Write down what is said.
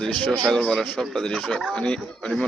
দৃশ্য, সাগর পাড়ের সবটা দৃশ্য।